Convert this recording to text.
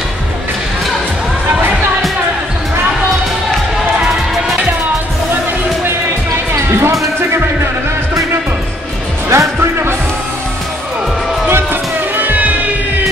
You calling the ticket right now. The last three numbers. Last three numbers. With the three.